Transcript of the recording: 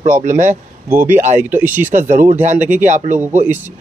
Problem है वो भी आएगी। तो इस चीज़ का ज़रूर ध्यान रखिए कि आप लोगों को इस